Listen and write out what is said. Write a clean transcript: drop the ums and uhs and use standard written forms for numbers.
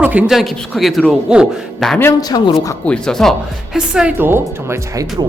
굉장히 깊숙하게 들어오고 남향창으로 갖고 있어서 햇살도 정말 잘 들어옵니다.